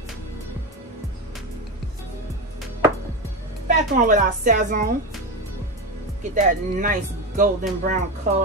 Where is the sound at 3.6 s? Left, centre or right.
Right.